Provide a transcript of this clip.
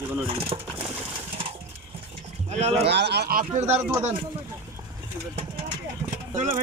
আর আপনার দ্বারা দুয়া দেন।